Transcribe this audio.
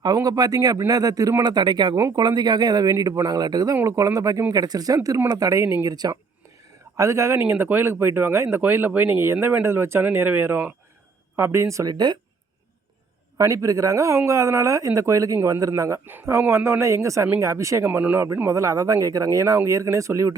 அவங்க பார்த்தீங்க அப்படின்னா ஏதாவது திருமண தடைக்காகவும் குழந்தைக்காகவும் ஏதாவது வேண்டிட்டு போனாங்களாட்டுக்குது. அவங்களுக்கு குழந்தை பாக்கியமும் கிடச்சிருச்சான், திருமண தடையும் நீங்கிருச்சான். அதுக்காக நீங்கள் இந்த கோயிலுக்கு போயிட்டு வாங்க, இந்த கோயிலில் போய் நீங்கள் எந்த வேண்டுதல் வச்சாலும் நிறைவேறும் அப்படின்னு சொல்லிட்டு அனுப்பியிருக்கிறாங்க. அவங்க அதனால் இந்த கோயிலுக்கு இங்கே வந்திருந்தாங்க. அவங்க வந்தோடனே எங்கே சாமி இங்கே அபிஷேகம் பண்ணணும் அப்படின்னு முதல்ல அதை தான் கேட்குறாங்க. ஏன்னா அவங்க ஏற்கனவே சொல்லி.